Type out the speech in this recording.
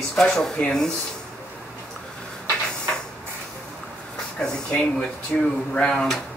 Special pins, because it came with two round